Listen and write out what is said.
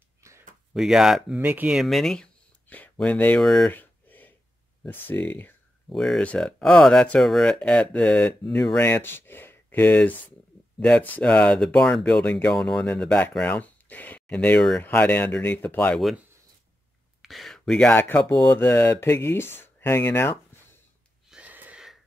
We got Mickey and Minnie when they were, let's see, where is that? Oh, that's over at the new ranch, because that's the barn building going on in the background, and they were hiding underneath the plywood. We got a couple of the piggies hanging out.